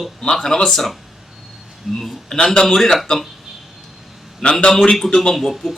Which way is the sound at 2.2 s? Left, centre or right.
Centre.